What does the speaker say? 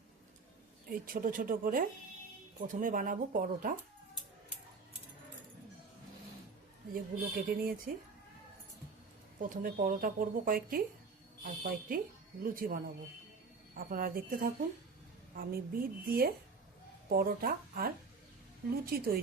এই ছোট ছোট করে প্রথমে বানাবো পরোটা। যেগুলো কেটে নিয়েছি, প্রথমে পরোটা করব কয়েকটি, আর কয়েকটি লুচি বানাবো। আপনারা দেখতে থাকুন, আমি বিট দিয়ে পরোটা আর লুচি তৈরি।